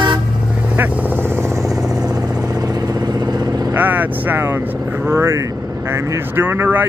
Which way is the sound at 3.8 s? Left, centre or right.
Right.